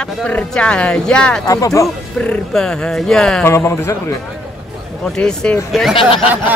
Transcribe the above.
Bercahaya, dudu berbahaya. Kalau ngomong desa priye? Kok disit ya.